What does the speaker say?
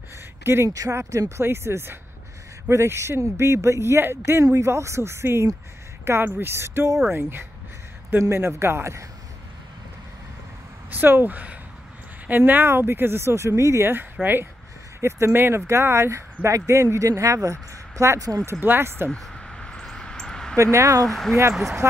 getting trapped in places where they shouldn't be. But yet then we've also seen God restoring the men of God. So, and now because of social media, right? If the man of God, back then you didn't have a platform to blast them. But now we have this platform.